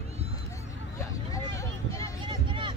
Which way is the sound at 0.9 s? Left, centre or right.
Centre.